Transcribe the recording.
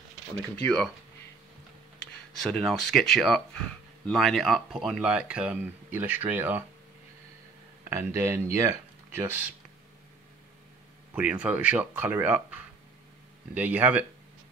on the computer. So then I'll sketch it up, line it up, put on like Illustrator, and then yeah, just put it in Photoshop, color it up, and there you have it.